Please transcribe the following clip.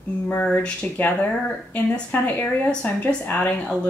merge together in this kind of area. So I'm just adding a little